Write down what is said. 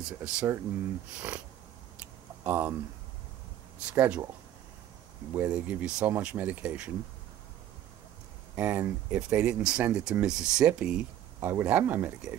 A certain schedule where they give you so much medication, and if they didn't send it to Mississippi, I would have my medication.